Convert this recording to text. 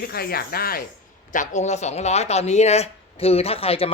ที่ใครอยากได้จากองค์ละ200ตอนนี้นะคือถ้าใครจะ